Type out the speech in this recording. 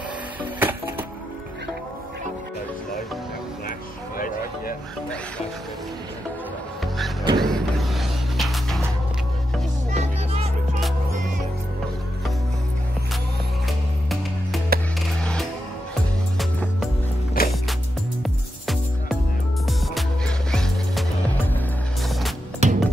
Go slow, that flash, red. All right, yeah. That flash, red.